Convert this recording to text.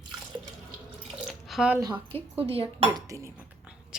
ಹಾಲು ಹಾಕಿ ಕುದಿಯೋಕ್ಕೆ ಬಿಡ್ತೀನಿ ಇವಾಗ.